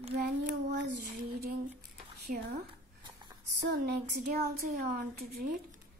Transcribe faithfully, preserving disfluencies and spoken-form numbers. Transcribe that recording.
When you was reading here, so next day also you want to read.